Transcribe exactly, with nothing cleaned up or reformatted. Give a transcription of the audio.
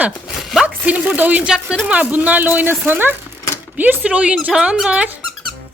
Bak senin burada oyuncakların var. Bunlarla oynasana. Bir sürü oyuncağın var.